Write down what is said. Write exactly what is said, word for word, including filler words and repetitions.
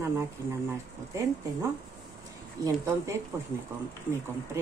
Máquina más potente, ¿no? Y entonces pues me, me compré.